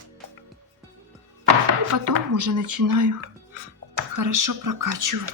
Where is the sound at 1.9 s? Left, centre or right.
Right.